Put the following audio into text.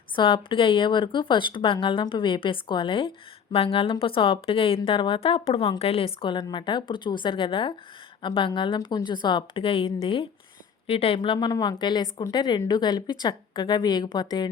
సాఫ్ట్గా అయ్యే వరకు ఫస్ట్ బంగాళదుంప వేపేసుకోవాలి. బంగాళదుంప సాఫ్ట్గా అయిన తర్వాత అప్పుడు వంకాయలు వేసుకోవాలన్నమాట. ఇప్పుడు చూసారు కదా, ఆ బంగాళదుంప కొంచెం సాఫ్ట్గా అయ్యింది. ఈ టైంలో మనం వంకాయలు వేసుకుంటే రెండు కలిపి చక్కగా వేగిపోతాయండి.